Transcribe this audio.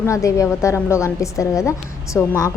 దేవి అవతారంలో కనిపిస్తారు కదా. సో మాకు.